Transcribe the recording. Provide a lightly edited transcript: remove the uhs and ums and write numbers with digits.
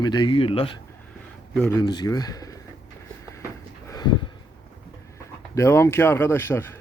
De yiyorlar. Gördüğünüz gibi. Devam ki arkadaşlar.